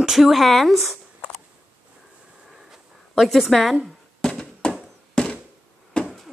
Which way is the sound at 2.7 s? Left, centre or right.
Centre.